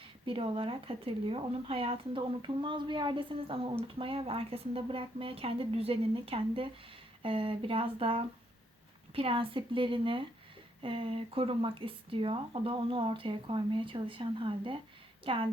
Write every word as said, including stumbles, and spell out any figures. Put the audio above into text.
biri olarak hatırlıyor. Onun hayatında unutulmaz bir yerdesiniz ama unutmaya ve arkasında bırakmaya, kendi düzenini, kendi e, biraz daha prensiplerini e, korumak istiyor. O da onu ortaya koymaya çalışan halde geldi.